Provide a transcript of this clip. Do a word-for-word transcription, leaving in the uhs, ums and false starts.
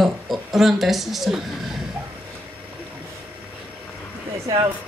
Ranteessa. Ei se auta.